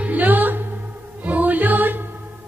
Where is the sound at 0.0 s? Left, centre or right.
Right.